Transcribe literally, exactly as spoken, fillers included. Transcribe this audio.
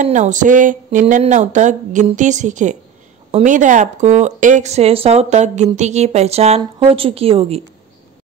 नौ से निन्यानवे तक गिनती सीखे। उम्मीद है आपको एक से सौ तक गिनती की पहचान हो चुकी होगी।